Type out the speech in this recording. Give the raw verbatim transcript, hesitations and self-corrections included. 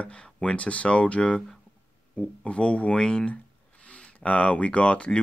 Winter Soldier, Wolverine. Uh, we got Luke.